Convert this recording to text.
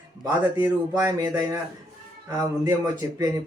బాధ తీరు ఉపాయం ఏదైనా ఉందేమో చెప్పి అని.